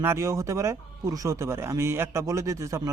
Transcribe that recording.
নারীও হতে পারে, পুরুষও হতে পারে। আমি একটা বলে দিতেছি, আপনারা।